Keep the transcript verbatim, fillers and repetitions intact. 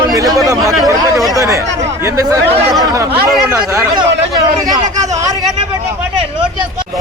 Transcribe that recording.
వెళ్ళిపోతాం, మాకు తిరుపతి వద్దని. ఎందుకు సార్ తొందరపడుతున్నారు? పిల్లలు ఉన్నారు సార్. కాదు, ఆరు గంటల పెట్టే బండి లోడ్ చేసుకో.